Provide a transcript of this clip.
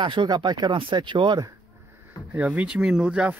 Achou capaz que eram umas 7 horas. Aí, ó, 20 minutos já.